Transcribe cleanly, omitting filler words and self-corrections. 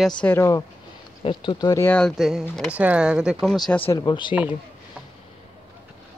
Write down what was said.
A hacer el tutorial de cómo se hace el bolsillo.